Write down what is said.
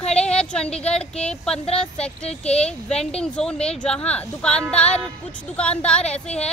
खड़े हैं चंडीगढ़ के 15 सेक्टर के वेंडिंग जोन में, जहां कुछ दुकानदार ऐसे हैं।